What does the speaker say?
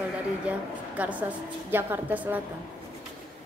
Dari Jakarta Selatan.